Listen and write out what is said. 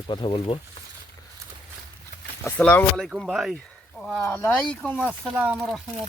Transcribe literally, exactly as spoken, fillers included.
কথা বলবো। আসসালামু আলাইকুম ভাই। ওয়ালাইকুম আসসালাম। রহমত।